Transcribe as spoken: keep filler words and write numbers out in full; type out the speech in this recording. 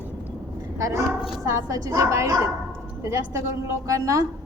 कारण सापाचे जे बाईट आहेत ते जास्त करून लोकांना.